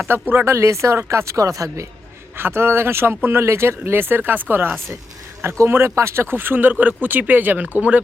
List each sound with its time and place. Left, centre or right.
0.1 s speech: right
2.3 s speech: right
5.4 s speech: right